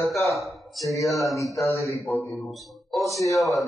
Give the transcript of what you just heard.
Acá sería la mitad de la hipotenusa. O sea,